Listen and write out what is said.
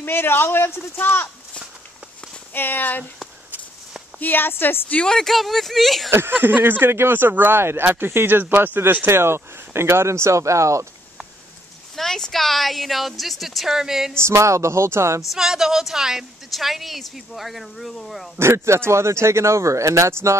Made it all the way up to the top, and he asked us, do you want to come with me? He was going to give us a ride after he just busted his tail and got himself out. Nice guy, you know, just determined. Smiled the whole time. Smiled the whole time. The Chinese people are going to rule the world. That's why they're taking over, and that's not.